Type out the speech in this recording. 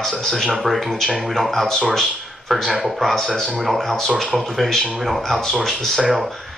There's no break in the chain. We don't outsource, for example, processing. We don't outsource cultivation. We don't outsource the sale.